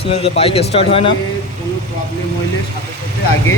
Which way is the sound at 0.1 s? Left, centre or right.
Left.